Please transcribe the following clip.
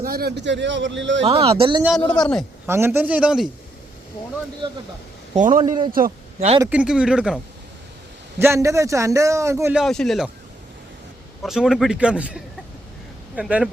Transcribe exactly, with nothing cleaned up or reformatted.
രണ്ട് ചെറിയ കവറിലുള്ള. ആ, അതല്ലേ ഞാൻ എന്നോട് പറഞ്ഞേ, അങ്ങനെ തന്നെ ചെയ്താൽ മതി. ഫോൺ വണ്ടിയിലൊക്കെ. ഫോൺ വണ്ടിയിൽ വെച്ചോ. ഞാൻ ഇടയ്ക്ക് എനിക്ക് വീഡിയോ എടുക്കണം. ഇജ്ജ് എന്റേത് വെച്ചോ, എന്റെ എനിക്ക് വലിയ ആവശ്യമില്ലല്ലോ. കുറച്ചും കൂടി പിടിക്കാന്ന് എന്തായാലും.